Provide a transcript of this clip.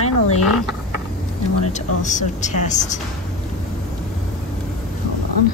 Finally, I wanted to also test, hold on.